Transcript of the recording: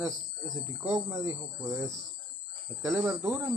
Ese picón, me dijo, puedes meterle verdura.